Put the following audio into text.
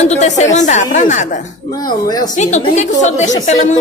Do terceiro andar, para nada. Não, não é assim. Então, por que o senhor deixa pela manhã?